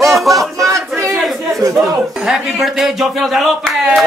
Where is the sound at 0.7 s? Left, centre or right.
Right.